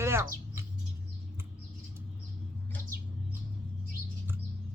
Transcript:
แล้ว